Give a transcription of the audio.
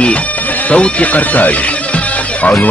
صوت قرطاج.